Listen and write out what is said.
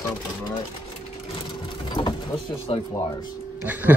Something, right? Let's just say pliers.